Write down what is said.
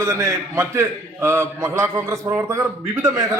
തന്നെ മറ്റ് മഹിളാ കോൺഗ്രസ് പ്രവർത്തകർ, വിവിധ മേഖല.